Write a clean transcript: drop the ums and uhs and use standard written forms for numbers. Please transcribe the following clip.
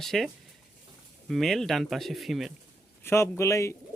পাশে মেল, ডান পাশে ফিমেল, সবগুলাই।